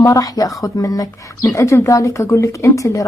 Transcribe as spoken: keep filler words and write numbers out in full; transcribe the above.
ما راح يأخذ منك. من أجل ذلك أقول لك أنت اللي.